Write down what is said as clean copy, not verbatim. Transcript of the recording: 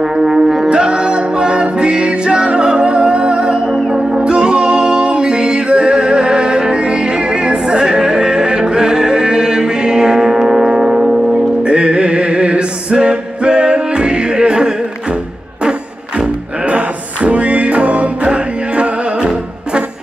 Da partigiano, tu mi devi seppellire e seppellire lassù in montagna.